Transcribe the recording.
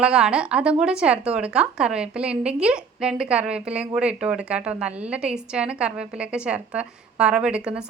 മുളകാണ്, അതും കൂടെ ചേർത്ത് കൊടുക്കാം. കറിവേപ്പില ഉണ്ടെങ്കിൽ 2 കറിവേപ്പിലയും കൂടെ ഇട്ട് കൊടുക്കാം കേട്ടോ. നല്ല ടേസ്റ്റാണ് കറിവേപ്പിലയൊക്കെ ചേർത്ത് വറവെടുക്കുന്ന.